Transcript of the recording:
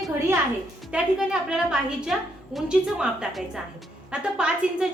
घडी आहे त्या ठिकाणी आपल्याला बाहीच्या उंचीचं माप टाकायचं आहे. आता 5 इंच.